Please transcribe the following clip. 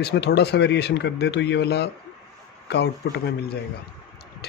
इसमें थोड़ा सा वेरिएशन कर दे तो ये वाला का आउटपुट हमें मिल जाएगा।